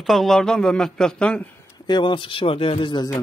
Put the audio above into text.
Otaqlardan və mətbəxdən eyvana çıxışı var, dəyərli izləyicilər.